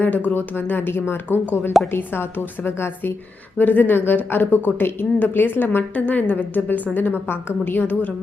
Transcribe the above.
Growth வந்து அதிகமாக இருக்கும். கோவில்பட்டி, சாத்தூர், சிவகாசி, விருதுநகர், அருப்புக்கோட்டை இந்த பிளேஸில் மட்டும்தான் இந்த வெஜிடபிள்ஸ் வந்து நம்ம பார்க்க முடியும். அதுவும் ரொம்ப